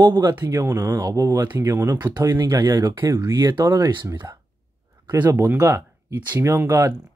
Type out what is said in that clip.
Above 같은 경우는 붙어 있는 게 아니라 이렇게 위에 떨어져 있습니다. 그래서 뭔가 이 지면과